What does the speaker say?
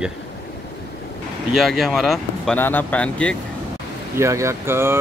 ये आ गया हमारा बनाना पैनकेक, ये आ गया कर्ड।